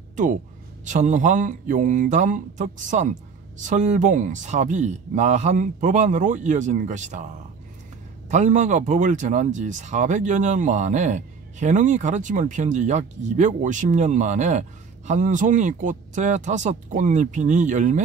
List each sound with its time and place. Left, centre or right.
0.1 s a sound: right
0.8 s speech: right
8.3 s speech: right